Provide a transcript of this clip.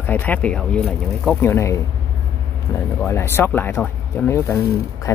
Khai thác thì hầu như là những cái cốt như này là nó gọi là sót lại thôi, chứ nếu ta khai.